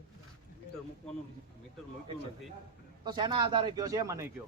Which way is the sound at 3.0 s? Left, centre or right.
Centre.